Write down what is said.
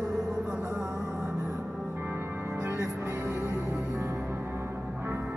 Lift me.